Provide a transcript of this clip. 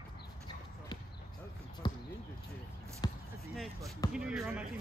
That was some fucking ninja shit. Nick, you knew you were on my team.